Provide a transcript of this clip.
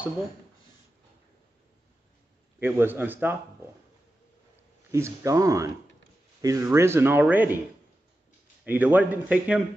It was unstoppable. He's gone. He's risen already. And you know what? It didn't take him